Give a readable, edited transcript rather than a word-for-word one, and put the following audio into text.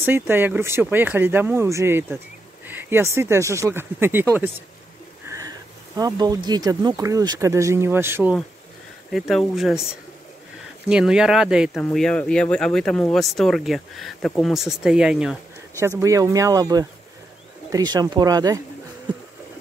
Сытая, я говорю, все, поехали домой уже этот. Я сытая, шашлыка наелась. Обалдеть, одно крылышко даже не вошло. Это ужас. Не, ну я рада этому, я об этом в восторге, такому состоянию. Сейчас бы я умяла бы 3 шампура, да?